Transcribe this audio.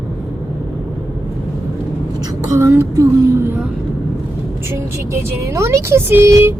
Çok karanlık görünüyor ya. Çünkü gecenin 12'si.